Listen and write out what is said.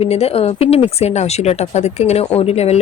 പിന്നെ മിക്സ് ചെയ്യേണ്ട ആവശ്യമില്ല കേട്ടോ. അപ്പോൾ അതൊക്കെ ഇങ്ങനെ ഒരു ലെവലിൽ.